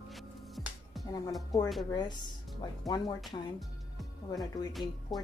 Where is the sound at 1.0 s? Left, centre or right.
Centre.